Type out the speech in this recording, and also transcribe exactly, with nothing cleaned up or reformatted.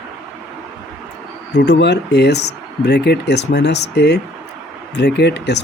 Root over S bracket S minus A bracket S.